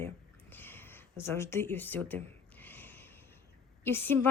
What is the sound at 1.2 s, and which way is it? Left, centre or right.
Speech, centre.